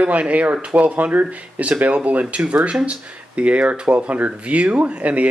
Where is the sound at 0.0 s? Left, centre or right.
Right.